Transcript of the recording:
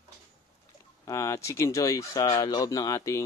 Chickenjoy sa loob ng ating